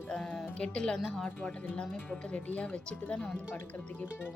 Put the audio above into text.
கெட்டிலில் வந்து hot water எல்லாமே போட்டு ரெடியாக வச்சுட்டு தான் நான் வந்து படுக்கிறதுக்கே போவேன்.